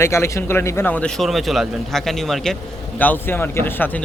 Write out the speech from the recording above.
এই কালেকশনগুলো নেবেন আমাদের শোরুমে চলে আসবেন, ঢাকা নিউ মার্কেট, গাউসিয়া মার্কেটের সাথে।